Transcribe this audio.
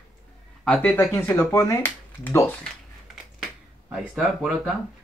A teta, ¿quién se lo pone? 12. Ahí está, por acá.